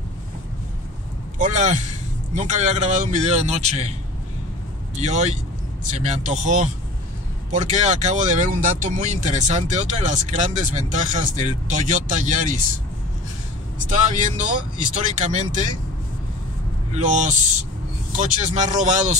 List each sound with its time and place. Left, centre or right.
1.4 s speech: right
5.0 s speech: right
13.7 s speech: right
16.9 s speech: right